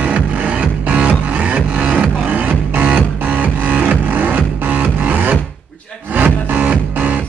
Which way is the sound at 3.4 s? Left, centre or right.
Right.